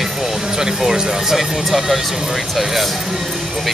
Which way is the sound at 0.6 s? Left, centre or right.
Centre.